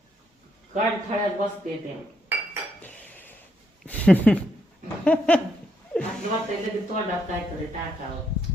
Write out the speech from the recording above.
कानठळ्यात बसते ते. असं वाटतंय लगेच तोंडात काहीतरी टाकावं.